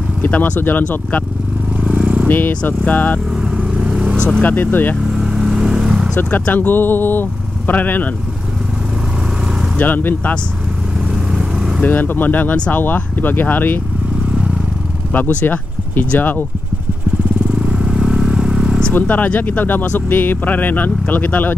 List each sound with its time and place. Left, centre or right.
0.2 s speech: left
1.9 s vehicle: centre
2.2 s speech: left
3.8 s vehicle: centre
4.4 s speech: left
5.1 s vehicle: centre
6.5 s speech: left
9.8 s speech: left
11.8 s speech: left
15.1 s speech: left
17.6 s vehicle: centre
18.9 s speech: left